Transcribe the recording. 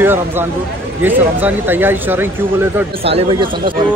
रमज़ान को ये रमज़ान की तैयारी चल रही, क्यों बोले तो साले भाई के संग।